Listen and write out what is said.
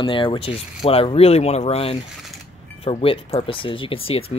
There, which is what I really want to run for width purposes. You can see it's